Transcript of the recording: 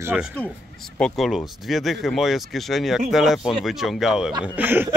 Patrz tu. Spoko luz. Dwie dychy moje z kieszeni, jak telefon wyciągałem.